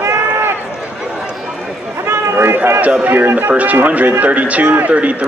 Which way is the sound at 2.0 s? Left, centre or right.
Right.